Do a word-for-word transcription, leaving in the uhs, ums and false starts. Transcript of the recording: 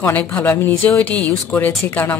অনেক ভালো। আমি নিজেও এটি ইউজ করেছি, কারণ।